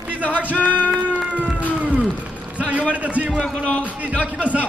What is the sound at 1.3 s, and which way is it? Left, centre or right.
Music, centre.